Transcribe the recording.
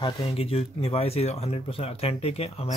दिखाते हैं कि जो डिवाइस है 100% ऑथेंटिक है।